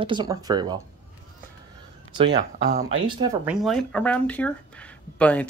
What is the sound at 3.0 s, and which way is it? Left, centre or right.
Speech, centre.